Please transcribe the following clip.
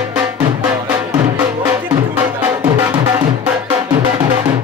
(no speech)